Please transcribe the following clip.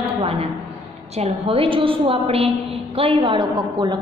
લખવાના. ચાલો, હવે જોશું આપણે કઈ વાળો કક્કો.